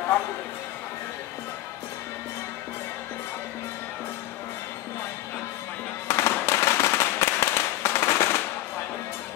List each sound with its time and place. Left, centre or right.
6.0 s firecracker: left